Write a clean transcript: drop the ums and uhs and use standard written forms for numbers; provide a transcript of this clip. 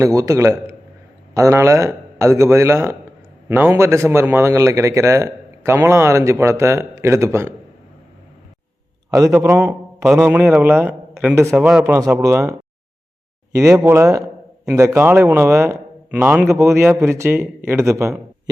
எனக்கு ஒத்துக்கலை. அதனால் அதுக்கு பதிலாக நவம்பர் டிசம்பர் மாதங்களில் கிடைக்கிற கமலா ஆரஞ்சு பழத்தை எடுத்துப்பேன். அதுக்கப்புறம் 11 மணி அளவில் 2 செவ்வாழைப்பழம் சாப்பிடுவேன். இதே போல் இந்த காலை உணவை 4 பகுதியாக பிரித்து எடுத்துப்பேன்.